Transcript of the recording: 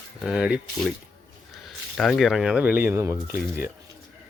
അടിപൊളി. ടാങ്ക് ഇറങ്ങാതെ വെളിയിൽ നിന്ന് നമുക്ക് ക്ലീൻ ചെയ്യാം.